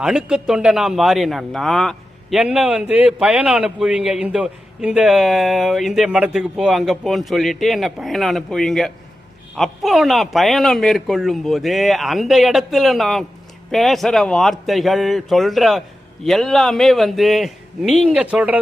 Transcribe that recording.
அணுக்கு தொண்டனா மாறினன்னா என்ன வந்து பயணம் அனுப்புவீங்க. இந்த இந்த இந்த மடத்துக்கு போ, அங்கே போன்னு சொல்லிட்டு என்னை பயணம் அனுப்புவீங்க. அப்போ நான் பயணம் மேற்கொள்ளும் போது அந்த இடத்துல நான் பேசுகிற வார்த்தைகள், சொல்கிற எல்லாமே வந்து நீங்கள் சொல்கிற.